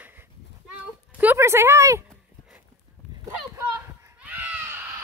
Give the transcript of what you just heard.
No. Cooper, say hi. Cooper.